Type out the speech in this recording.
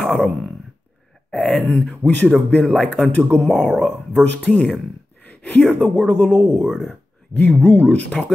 Sodom, and we should have been like unto Gomorrah. Verse 10, hear the word of the Lord, ye rulers, talking